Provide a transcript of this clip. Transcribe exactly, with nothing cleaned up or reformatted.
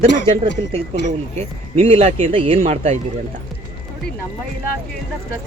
ಅದನ್ನು ಜನರ ಹತ್ರ ತೆಗೆದುಕೊಂಡು ಹೋಗ್ಲಿಕ್ಕೆ ನಿಮ್ಮ ಇಲಾಖೆಯಿಂದ ಏನು ಮಾಡ್ತಾ ಇದ್ದೀರಿ ಅಂತ? ನೋಡಿ, ನಮ್ಮ ಇಲಾಖೆಯಿಂದ ಪ್ರತಿ.